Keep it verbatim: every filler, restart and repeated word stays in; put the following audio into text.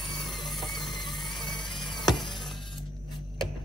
(no speech)